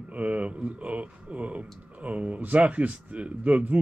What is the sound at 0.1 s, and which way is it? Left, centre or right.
A man's voice, right.